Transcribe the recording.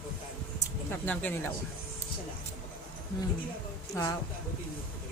Sarap ng kinilaw. Wow.